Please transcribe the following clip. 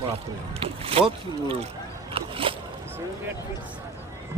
बहुत।